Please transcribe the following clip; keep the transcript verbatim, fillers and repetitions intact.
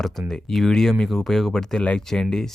మారుతుంది. ఈ వీడియో మీకు ఉపయోగపడితే లైక్ చేయండి.